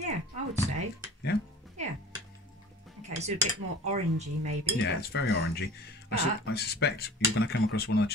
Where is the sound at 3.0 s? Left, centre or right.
Centre.